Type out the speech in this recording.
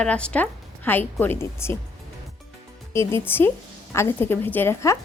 আঁচটা হাই করে দিচ্ছি। দিয়ে দিচ্ছি আগে থেকে ভেজে রাখা।